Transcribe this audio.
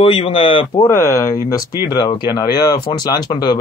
இவங்க போற இந்த ஸ்பீட்ரா, ஓகே, நிறைய ஃபோன்ஸ் லான்ச் பண்ற.